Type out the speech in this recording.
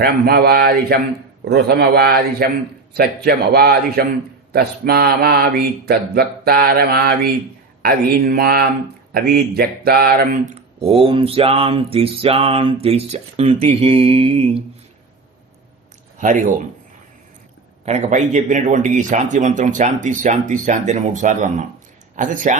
బ్రహ్మవాదిశం రుసమవాదిశం సత్యమవాదిశం తస్మామావీత్ తద్వక్తారమావీత్ అవీన్మాం అవీద్యక్తారం. ఓం శాంతి శాంతి శాంతి. హరి ఓం. కనుక పైన చెప్పినటువంటి ఈ శాంతి మంత్రం శాంతి శాంతి శాంతి అని 3 సార్లు అన్నాం. అసలు.